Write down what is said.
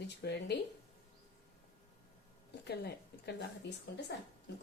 చూడండి, ఇక్కడ దాకా తీసుకుంటే సరిపోతుంది.